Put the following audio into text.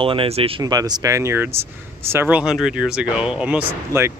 Colonization by the Spaniards several hundred years ago, almost like